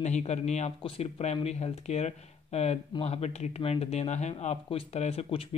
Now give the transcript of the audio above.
नहीं करनी है, आपको सिर्फ primary health care वहाँ पे ट्रीटमेंट देना है, आपको इस तरह से कुछ भी।